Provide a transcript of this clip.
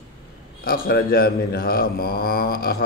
अखरजा मिन्हा माअहा।